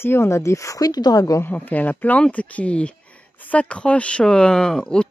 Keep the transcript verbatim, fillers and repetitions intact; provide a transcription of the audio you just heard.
Ici, on a des fruits du dragon, enfin la plante qui s'accroche au